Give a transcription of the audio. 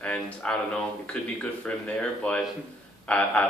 And I don't know, it could be good for him there, but I